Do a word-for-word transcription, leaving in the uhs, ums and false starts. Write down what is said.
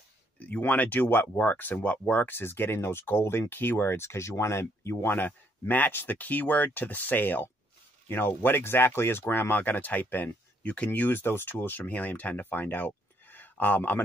You wanna do what works, and what works is getting those golden keywords, 'cause you wanna, you wanna match the keyword to the sale. You know, what exactly is grandma gonna type in? You can use those tools from Helium ten to find out. Um, I'm gonna